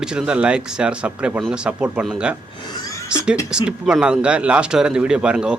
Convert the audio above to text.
பிடிச்சிருந்தால் like, share, subscribe பண்ணுங்கள், support பண்ணுங்கள். ஸ்கிப் பண்ணாதுங்க, லாஸ்ட் வரை இந்த வீடியோ பாருங்கள்.